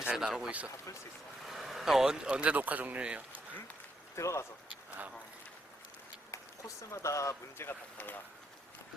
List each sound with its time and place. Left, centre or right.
0.0 s speech: centre
4.1 s speech: left
6.3 s speech: left
7.7 s speech: left